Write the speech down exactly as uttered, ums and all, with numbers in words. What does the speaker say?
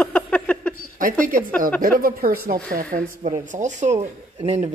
I think it's a bit of a personal preference, but it's also an individual.